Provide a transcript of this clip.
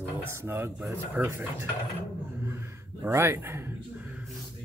A little snug, but it's perfect. All right.